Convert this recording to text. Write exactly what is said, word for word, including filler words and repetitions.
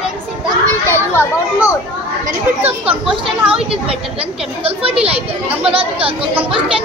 Siddhant will tell you about more. Benefits of compost and how it is better than chemical fertilizer. Number one, compost can